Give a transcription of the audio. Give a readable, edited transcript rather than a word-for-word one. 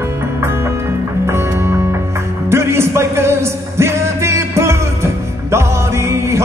Deur die spykers, deur die bloed, daardie.